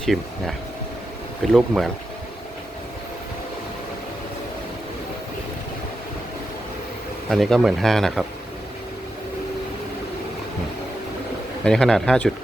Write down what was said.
ทิมนะ เป็นรูปเหมือน อันนี้ก็15,000นะครับ อันนี้ขนาด